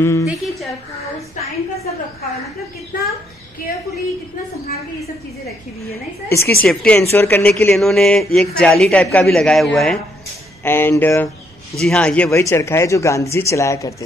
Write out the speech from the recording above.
देखिए चरखा उस टाइम का सब रखा हुआ है, मतलब कितना केयरफुली, कितना संभाल के ये सब चीजें रखी हुई है, नहीं सर? इसकी सेफ्टी इंश्योर करने के लिए इन्होंने एक जाली टाइप का भी लगाया हुआ है। एंड जी हाँ, ये वही चरखा है जो गांधी जी चलाया करते।